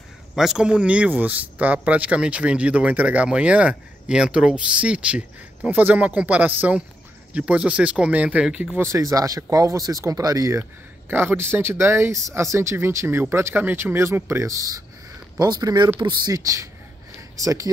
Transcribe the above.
Mas como o Nivus está praticamente vendido, eu vou entregar amanhã, e entrou o City, então vamos fazer uma comparação. Depois vocês comentem aí o que vocês acham, qual vocês compraria. Carro de 110 a 120 mil, praticamente o mesmo preço. Vamos primeiro para o City. Esse aqui